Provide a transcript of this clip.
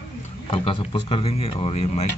हल्का सा पुश कर देंगे और ये माइक।